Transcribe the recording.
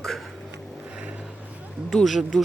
Дуже-дуже.